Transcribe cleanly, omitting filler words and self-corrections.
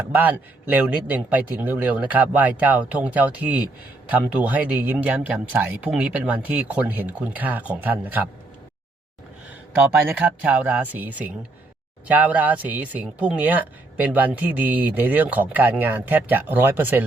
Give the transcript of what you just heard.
บ้านเร็วนิดหนึ่งไปถึงเร็วๆนะครับไหว้เจ้าทงเจ้าที่ทำตัวให้ดียิ้มแย้มแจ่มใสพรุ่งนี้เป็นวันที่คนเห็นคุณค่าของท่านนะครับ ต่อไปนะครับ ชาวราศีสิงห์ ชาวราศีสิงห์พรุ่งนี้เป็นวันที่ดีในเรื่องของการงานแทบจะ100%